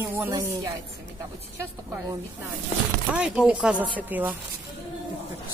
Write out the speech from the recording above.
Вон они. С яйцами, да. Вот сейчас только Вон. Видно. Ай, паука зацепила.